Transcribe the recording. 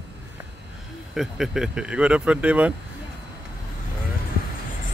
You going up front there, man?